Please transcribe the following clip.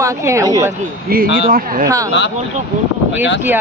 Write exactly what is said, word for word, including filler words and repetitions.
आंखें हैं ऊपर। ये ये तो आँख है। हाँ, ये इसकी।